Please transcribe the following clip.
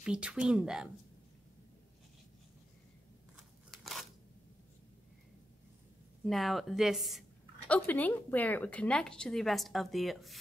between them. Now this opening where it would connect to the rest of the